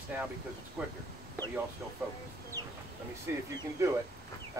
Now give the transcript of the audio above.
Now because it's quicker. Are y'all still focused? Let me see if you can do it.